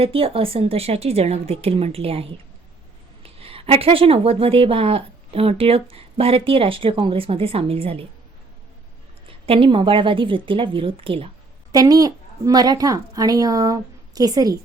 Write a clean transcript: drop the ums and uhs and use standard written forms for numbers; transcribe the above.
भारतीय असंतोषाची जनक देखील म्हटले आहे. 1890मध्ये टिळक भारतीय राष्ट्रीय काँग्रेसमध्ये सामील झाले. त्यांनी मवाळवादी वृत्तीला विरोध केला. त्यांनी मराठा आणि केसरी.